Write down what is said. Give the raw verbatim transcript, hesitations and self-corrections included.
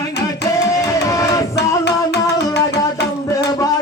சால நல்ல கடந்து.